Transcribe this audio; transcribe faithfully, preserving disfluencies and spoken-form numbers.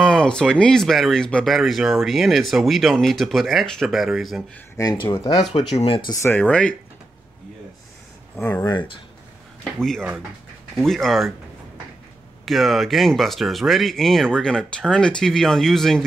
Oh, so it needs batteries, but batteries are already in it, so we don't need to put extra batteries in, into it. That's what you meant to say, right? Yes. All right. We are, we are uh, gangbusters. Ready? And we're gonna turn the T V on using